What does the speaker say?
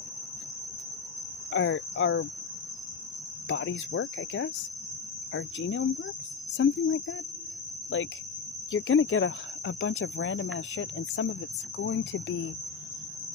our bodies work, I guess. Our genome works, something like that. Like, you're going to get a bunch of random ass shit, and some of it's going to be